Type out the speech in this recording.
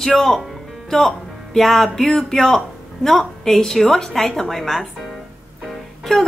ジョとビャビュビョの練習をしたいと思います。今日。